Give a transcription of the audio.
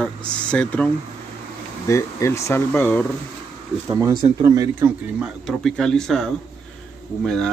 Cetron de El Salvador. Estamos en Centroamérica, un clima tropicalizado, humedad.